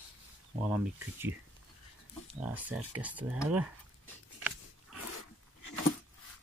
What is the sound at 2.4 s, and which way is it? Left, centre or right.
Speech, centre.